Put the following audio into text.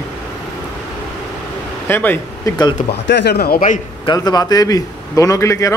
है भाई, ये गलत बात है ऐसा ना। ओ भाई गलत बात है ये भी, दोनों के लिए कह रहा हूँ।